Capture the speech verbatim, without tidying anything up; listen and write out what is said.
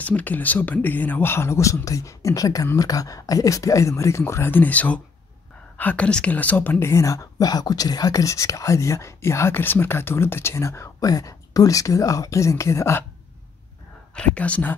Markii lasoo bandhigayna waxaa lagu suntay in raggan markaa ay F B I da Maraykanku raadinayso. Hackerskii lasoo bandhigayna waxaa ku jiray hackers iska caadiya iyo hackers markaa dowladda China ee booliskeeda ah oo ciidankeeda ah. Raggaasna.